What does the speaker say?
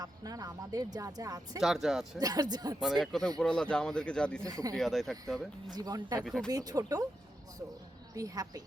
আপনার আমাদের যা যা আছে, যার যা আছে, যার যা আছে। মানে এক কথা উপরওয়ালা যা আমাদেরকে যা দিছে শুকরিয়া আদায় থাকতে হবে। Happy থাকতে জীবনটা খুবই হবে। ছোট, so be happy.